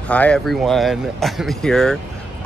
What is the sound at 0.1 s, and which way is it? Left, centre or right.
Speech, centre.